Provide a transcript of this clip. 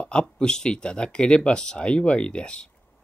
アップしていただければ幸いです。